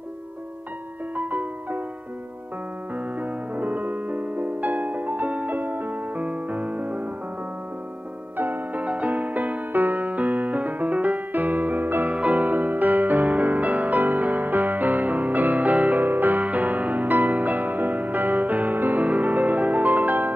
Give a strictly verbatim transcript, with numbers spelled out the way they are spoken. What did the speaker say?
(no speech)